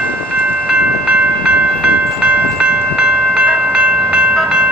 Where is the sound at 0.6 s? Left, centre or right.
Right.